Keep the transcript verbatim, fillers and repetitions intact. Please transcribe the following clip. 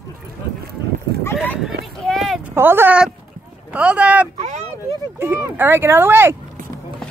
I gotta do it again. Hold up. Hold up. I gotta do it again. All right, get out of the way.